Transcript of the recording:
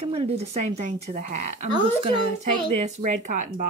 I'm going to do the same thing to the hat. I'm just going to take this red cotton ball.